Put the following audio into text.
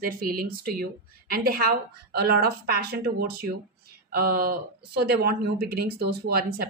Their feelings to you, and they have a lot of passion towards you. So they want new beginnings, those who are in